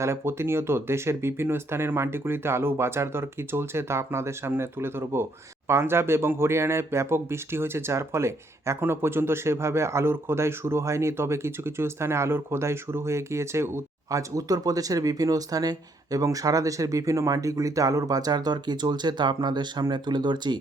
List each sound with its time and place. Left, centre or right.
0.0 s a man's voice: right